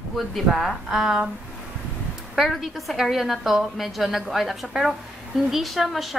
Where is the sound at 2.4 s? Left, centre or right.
Centre.